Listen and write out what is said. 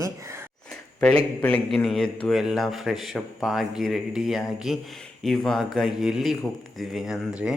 ಬೆಳಗ್ಗೆ ಬೆಳಗ್ಗೆನೇ ಎದ್ದು ಎಲ್ಲ ಫ್ರೆಶ್ ಅಪ್ ಆಗಿ ರೆಡಿಯಾಗಿ ಇವಾಗ ಎಲ್ಲಿಗೆ ಹೋಗ್ತಿದ್ದೀವಿ ಅಂದರೆ.